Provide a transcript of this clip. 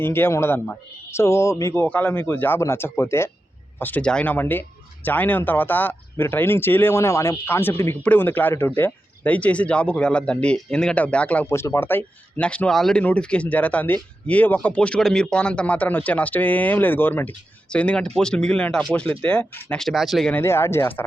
ఇంకేం ఉండదన్నమాట. సో మీకు ఒకవేళ మీకు జాబ్ నచ్చకపోతే ఫస్ట్ జాయిన్ అవ్వండి. జాయిన్ అయిన తర్వాత మీరు ట్రైనింగ్ చేయలేమని అనే కాన్సెప్ట్ మీకు ఇప్పుడే ఉంది, క్లారిటీ ఉంటే దయచేసి జాబుకు వెళ్ళొద్దండి. ఎందుకంటే బ్యాక్లాగ్ పోస్టులు పడతాయి. నెక్స్ట్ నువ్వు ఆల్రెడీ నోటిఫికేషన్ జరుగుతుంది, ఏ ఒక్క పోస్ట్ కూడా మీరు పోనంత మాత్రాన్ని వచ్చే నష్టం ఏం లేదు గవర్నమెంట్కి. సో ఎందుకంటే పోస్టులు మిగిలినాయంటే ఆ పోస్టులు ఎత్తే నెక్స్ట్ బ్యాచ్లోకి అనేది యాడ్ చేస్తారు.